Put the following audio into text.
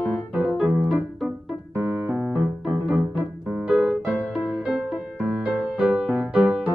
(no speech)